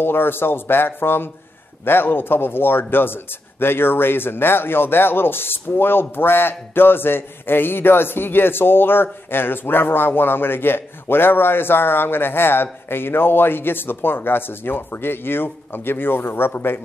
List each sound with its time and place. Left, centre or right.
0.0 s speech: left